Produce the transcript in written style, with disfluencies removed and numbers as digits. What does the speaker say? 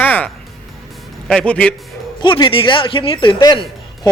5ไอ้ยพูดผิด พูดผิดอีกแล้ว คลิปนี้ตื่นเต้น